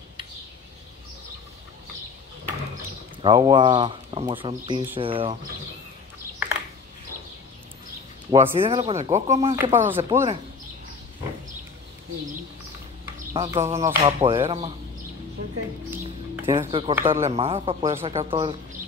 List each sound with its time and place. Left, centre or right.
3.2 s speech: centre
8.3 s speech: centre
9.6 s speech: centre
13.3 s speech: centre
15.9 s speech: centre